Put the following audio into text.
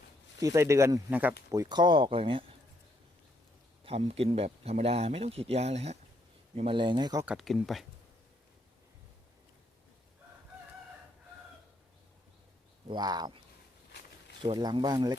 ขี้ไส้เดือนนะครับ ปุ๋ยคอกอะไรเงี้ย ทำกินแบบธรรมดาไม่ต้องฉีดยาเลยฮะ มีแมลงให้เขากัดกินไป ว้าว ส่วนหลังบ้านเล็ก